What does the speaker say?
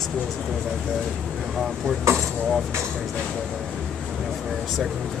Skills and things like that, how important it is to our offense and things like that. For our second week in